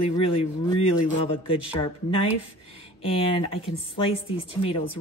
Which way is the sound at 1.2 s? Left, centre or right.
Centre.